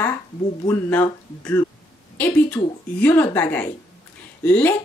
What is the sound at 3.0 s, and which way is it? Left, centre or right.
Speech, centre.